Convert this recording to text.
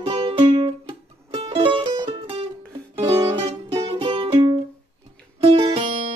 (no speech)